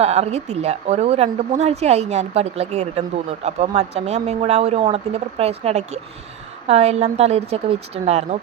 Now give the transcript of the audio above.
അറിയത്തില്ല. ഓരോ 2-3 ആഴ്ചയായി ഞാനിപ്പോൾ അടുക്കള കയറിയിട്ടെന്ന് തോന്നുന്നു കേട്ടോ. അപ്പം അച്ചമ്മയും അമ്മയും കൂടെ ആ ഒരു ഓണത്തിന്റെ പ്രിപ്പറേഷൻ ഇടയ്ക്ക് എല്ലാം തലതിരിച്ചൊക്കെ വെച്ചിട്ടുണ്ടായിരുന്നു.